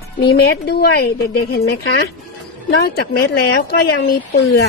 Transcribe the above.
มีเม็ดด้วยเด็กๆเห็นไหมคะ นอกจากเม็ดแล้วก็ยังมีเปลือก